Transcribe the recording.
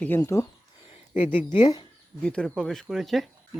কিন্তু এই দিক দিয়ে ভিতরে প্রবেশ করেছে।